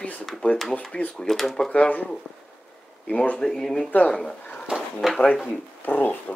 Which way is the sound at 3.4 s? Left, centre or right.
Centre.